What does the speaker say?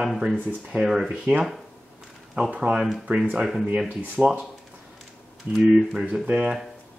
Brings this pair over here. L prime brings open the empty slot. U moves it there.